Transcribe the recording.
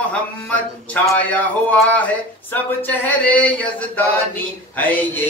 मोहम्मद छाया हुआ है सब चेहरे यज़दानी है ये।